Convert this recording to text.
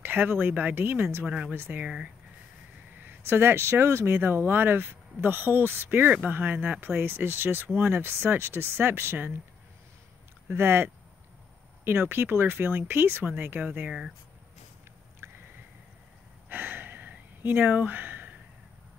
Heavily by demons when I was there. So that shows me that a lot of the whole spirit behind that place is just one of such deception that, you know, people are feeling peace when they go there. You know,